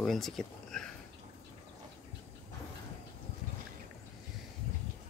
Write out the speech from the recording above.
Sikit.